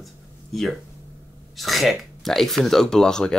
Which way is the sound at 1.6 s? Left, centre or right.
Centre.